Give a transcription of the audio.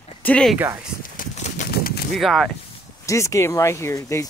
Today, guys, we got this game right here. They